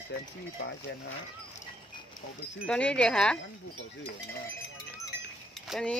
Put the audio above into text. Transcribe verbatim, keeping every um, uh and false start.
แสนสี่ปลายแสนห้า เขาไปซื้อ ตัวนี้เดี๋ยวคะ ท่านผู้เขาซื้อนะ ตัวนี้